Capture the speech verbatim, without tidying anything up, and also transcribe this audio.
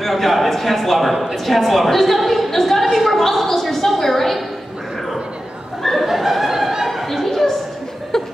Oh God, it's Cat's lover. It's Cat's lover. There's gotta be, there's gotta be more popsicles here somewhere, right? Did he just?